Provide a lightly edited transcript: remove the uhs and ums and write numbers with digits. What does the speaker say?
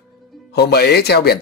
Hôm ấy treo biển.